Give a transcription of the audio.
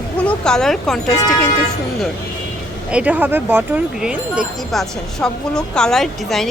সবগুলো কালার কন্ট্রাস্টে কিন্তু সুন্দর। এটা হবে বটল গ্রিন, দেখতেই পাচ্ছেন সবগুলো কালার ডিজাইন।